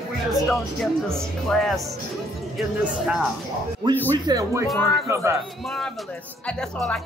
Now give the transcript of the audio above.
We just don't get this class in this town. We can't wait for her to come back. Marvelous. That's all I